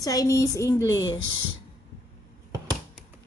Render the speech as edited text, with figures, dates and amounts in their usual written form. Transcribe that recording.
Chinese, English.